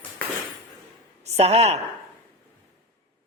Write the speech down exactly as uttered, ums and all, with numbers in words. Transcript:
सहा.